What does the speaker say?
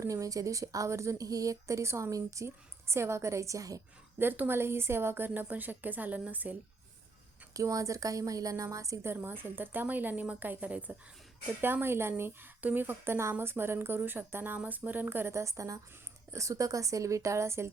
पौर्णिमेच्या दिवशी आवर्जून ही एक तरी स्वामींची सेवा करायची आहे. जर तुम्हाला ही सेवा करणं पण शक्य झालं नसेल किंवा जर काही महिलांना मासिक धर्म असेल तर त्या महिलांनी मग काय करायचं, तर त्या महिलांनी तुम्ही फक्त नामस्मरण करू शकता. नामस्मरण करत असताना सुतक असेल, विटाळ असेल.